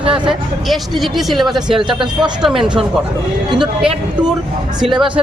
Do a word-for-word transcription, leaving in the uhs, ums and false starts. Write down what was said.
আছে, এসটিজিটি সিলেবাসে sell chapter স্পষ্ট মেনশন করা, কিন্তু টেট টুর সিলেবাসের।